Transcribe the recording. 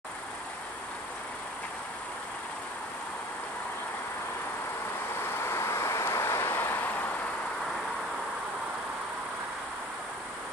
(no speech)